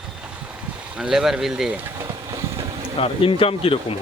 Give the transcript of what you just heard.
মানে লেবার বিল দিয়ে। আর ইনকাম কীরকম?